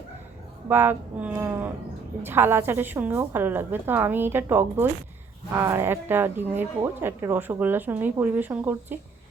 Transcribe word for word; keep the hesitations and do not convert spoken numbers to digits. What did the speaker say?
বা ঝাল আচারের সঙ্গেও ভালো লাগবে। তো আমি এটা টক দই আর একটা ডিমের পোচ, একটা রসগোল্লার সঙ্গেই পরিবেশন করছি।